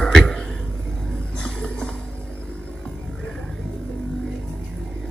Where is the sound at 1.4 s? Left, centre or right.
Centre.